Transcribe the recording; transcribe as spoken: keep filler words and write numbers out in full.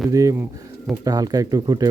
যদি মুখটা হালকা একটু খুঁটে।